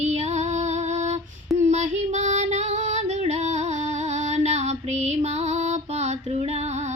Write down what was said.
మహిమానాథుడా నా ప్రేమా పాత్రుడా.